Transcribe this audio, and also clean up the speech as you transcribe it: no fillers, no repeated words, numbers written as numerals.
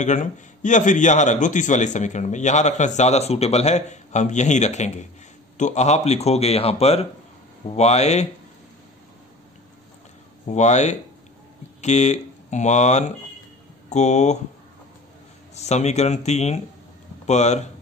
में, या फिर यहां रख दो तीसरे वाले समीकरण में। यहां रखना ज्यादा सूटेबल है, हम यहीं रखेंगे। तो आप लिखोगे यहां पर y के मान को समीकरण 3 पर।